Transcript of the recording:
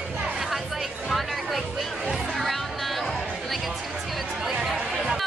It has like monarch like wings around them and like a tutu. It's really cute.